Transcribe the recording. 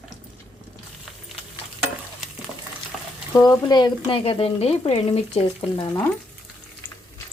పోపులు ఏగుతున్నాయి కదండి, ఇప్పుడు ఎండుమిర్చి చేసుకున్నాను.